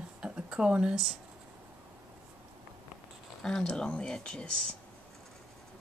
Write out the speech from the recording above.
At the corners and along the edges.